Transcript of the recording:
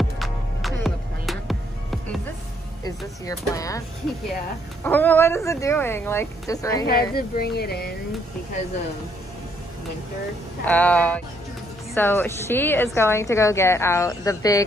Is this your plant? Yeah. Oh, what is it doing? Like, just right here. I had to bring it in because of winter. Oh. So she is going to go get out the big